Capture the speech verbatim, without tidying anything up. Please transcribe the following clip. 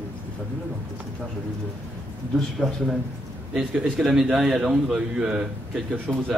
C'était fabuleux, donc c'est clair, j'avais eu deux superbes semaines. Est-ce que, est-ce que la médaille à Londres a eu euh, quelque chose?